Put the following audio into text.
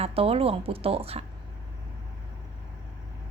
โต๊ะหลวงปู่โต๊ะค่ะ